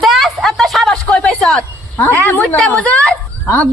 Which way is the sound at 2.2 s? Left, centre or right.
Left.